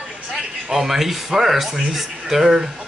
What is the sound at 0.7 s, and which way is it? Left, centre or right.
Speech, centre.